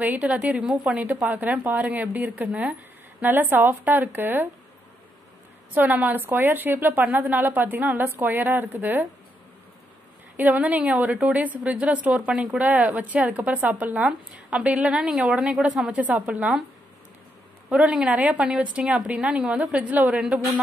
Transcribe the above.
Wait எல்லாத்தையும் remove பண்ணிவிட்டு பார்க்குறேன். பாருங்கள் எப்படி இருக்குன்னு, நல்லா சாஃப்டாக இருக்குது. ஸோ நம்ம அந்த ஸ்கொயர் ஷேப்பில் பண்ணதுனால பார்த்தீங்கன்னா நல்லா ஸ்கொயராக இருக்குது. இதை வந்து நீங்கள் ஒரு 2 டேஸ் ஃப்ரிட்ஜில் ஸ்டோர் பண்ணி கூட வச்சு அதுக்கப்புறம் சாப்பிட்லாம். அப்படி இல்லைன்னா நீங்கள் உடனே கூட சமைச்சு சாப்பிட்லாம். ஒரு நீங்கள் நிறையா பண்ணி வச்சிட்டிங்க அப்படின்னா நீங்கள் வந்து ஃப்ரிட்ஜில் ஒரு 2-3